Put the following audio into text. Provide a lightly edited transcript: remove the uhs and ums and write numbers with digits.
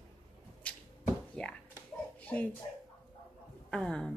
Yeah, he